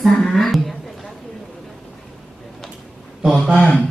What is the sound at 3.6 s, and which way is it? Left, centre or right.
Speech, left.